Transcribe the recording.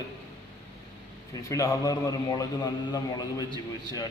Fulfil അഹദർ എന്നൊരു മുളക്, നല്ല മുളക് ബജ്ജി പൊരിച്ച്.